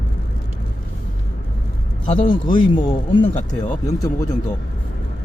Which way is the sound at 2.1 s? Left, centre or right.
Left.